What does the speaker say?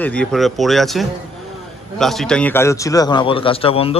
এদিকে পড়ে আছে, প্লাস্টিক টাঙিয়ে কাজ হচ্ছিল, এখন আপাতত কাজটা বন্ধ।